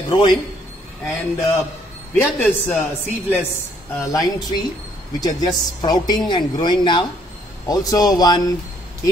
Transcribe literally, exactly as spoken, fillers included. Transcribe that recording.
Growing, and uh, we have this uh, seedless uh, lime tree which are just sprouting and growing now. Also one.